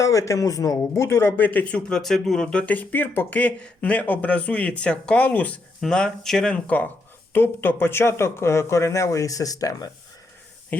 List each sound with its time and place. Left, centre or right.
0.0 s speech: left; by 2.0 s centre
2.0 s speech: centre; by 9.9 s left
10.7 s speech: left